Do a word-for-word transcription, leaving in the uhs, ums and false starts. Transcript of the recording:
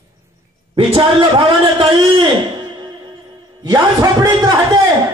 विचारलं भावाने, ताई, या झोपडीत राहते?